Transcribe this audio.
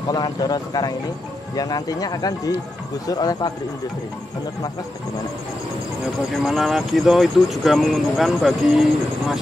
Kolongan Doro sekarang ini yang nantinya akan digusur oleh pabrik industri. Menurut Mas Mas bagaimana? Ya bagaimana lagi toh, itu juga menguntungkan bagi